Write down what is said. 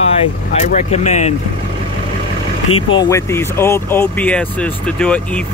I recommend people with these old OBSs to do an E.